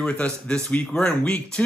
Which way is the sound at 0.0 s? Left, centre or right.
Centre.